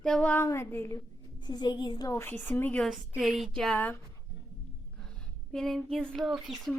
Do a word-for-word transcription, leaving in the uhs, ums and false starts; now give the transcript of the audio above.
Devam edelim. Size gizli ofisimi göstereceğim. Benim gizli ofisim.